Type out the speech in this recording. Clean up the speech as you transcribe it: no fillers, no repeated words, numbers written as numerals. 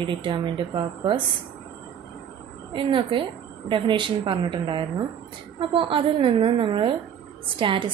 Determined purpose എന്നൊക്കെ definition പറഞ്ഞിട്ടുണ്ടായിരുന്നു. അപ്പോൾ അതിൽ നിന്ന് നമ്മൾ.